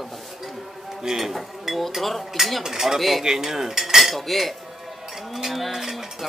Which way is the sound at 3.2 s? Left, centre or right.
Centre.